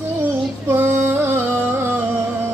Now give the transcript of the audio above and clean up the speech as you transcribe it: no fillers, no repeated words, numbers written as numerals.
Rupa.